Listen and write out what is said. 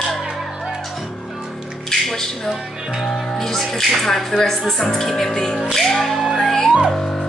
Watch Jamil. I need you to click in time for the rest of the song to keep me in beat. Right?